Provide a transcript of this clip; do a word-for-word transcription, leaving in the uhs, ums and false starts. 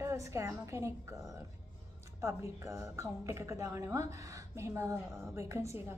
ස්කෑමර් කෙනෙක් public account එකක දානවා මෙහෙම වේකන්සි එකක්.